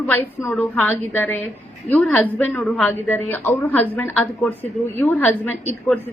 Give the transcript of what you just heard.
Wife ನೋಡು ಹಾಗಿದ್ದಾರೆ, ಇವ್ರ husband ನೋಡು ಹಾಗಿದ್ದಾರೆ, ಅವ್ರ ಹಸ್ಬೆಂಡ್ ಅದು ಕೊಡ್ಸಿದ್ರು, ಇವ್ರ ಹಸ್ಬೆಂಡ್ ಇದು ಕೊಡ್ಸಿದ್ರು.